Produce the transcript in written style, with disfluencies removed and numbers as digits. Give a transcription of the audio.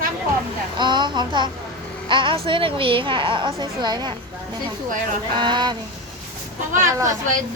อ๋อหอมทอง อ่ะเอาซื้อหนึ่งหวีค่ะเอาสวยๆเนี่ย สวยๆเหรอคะ นี่ เพราะว่าสวย